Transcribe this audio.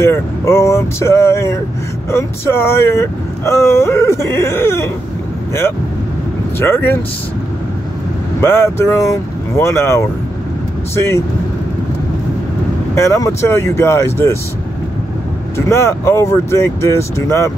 There. Oh, I'm tired. I'm tired. Oh, yeah. Yep. Jergens. Bathroom, 1 hour. See, and I'm going to tell you guys this. Do not overthink this. Do not.